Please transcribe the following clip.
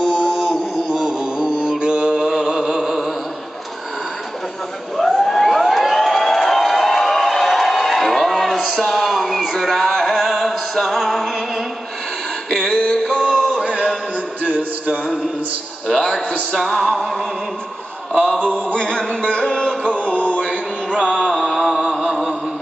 Older. All the songs that I have sung echo in the distance like the sound of a windmill going round.